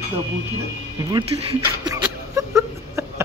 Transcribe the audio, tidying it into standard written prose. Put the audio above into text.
دا بوټي ده. بوټي.